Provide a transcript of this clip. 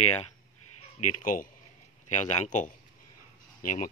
Điền cổ theo dáng cổ, nhưng mà.